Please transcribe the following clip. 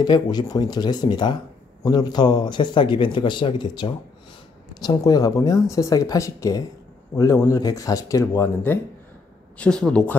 150포인트를 했습니다. 오늘부터 새싹 이벤트가 시작이 됐죠. 창고에 가보면 새싹이 80개, 원래 오늘 140개를 모았는데 실수로 녹화.